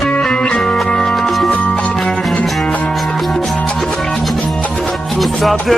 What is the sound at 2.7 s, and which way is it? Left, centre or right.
Music, left.